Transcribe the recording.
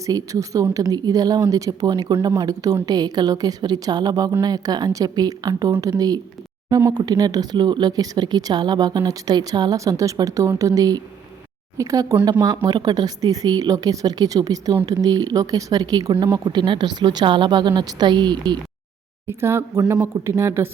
చూస్తూ ఉంటుంది. ఇది ఎలా ఉంది చెప్పు అని గుండమ్మ అడుగుతూ ఉంటే ఇక లోకేశ్వరి చాలా బాగున్నాయక్క అని చెప్పి అంటూ ఉంటుంది. గుండమ్మ కుట్టిన డ్రెస్సులు లోకేశ్వరికి చాలా బాగా నచ్చుతాయి. చాలా సంతోషపడుతూ ఉంటుంది. ఇక గుండమ్మ మరొక డ్రెస్ తీసి లోకేశ్వరికి చూపిస్తూ ఉంటుంది. లోకేశ్వరికి గుండమ్మ కుట్టిన డ్రెస్సులు చాలా బాగా నచ్చుతాయి. ఇక గుండమ్మ కుట్టిన డ్రెస్.